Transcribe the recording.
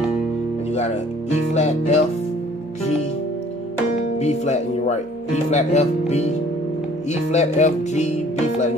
And you got a E flat, F, G, B flat in your right. E flat, F, B, E flat, F, G, B flat in